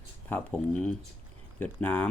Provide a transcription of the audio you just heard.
พระผง หยดน้ำ